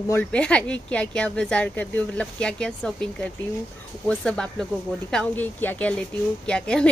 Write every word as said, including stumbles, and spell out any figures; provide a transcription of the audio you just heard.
Mall पे आई, क्या क्या बाजार करती हूँ, मतलब क्या क्या शॉपिंग करती हूँ, वो सब आप लोगों को दिखाऊंगी, क्या क्या लेती हूँ, क्या क्या नहीं।